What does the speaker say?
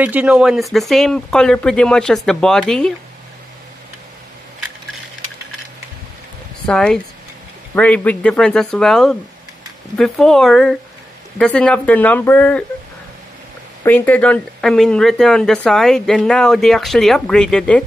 Original one is the same color pretty much as the body. Sides, very big difference as well. Before, doesn't have the number painted on, I mean written on the side, and now they actually upgraded it.